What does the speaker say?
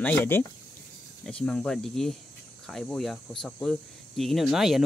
Iade. Na·simangba digi ka·aibo ia kosako ge·gni on·a iano.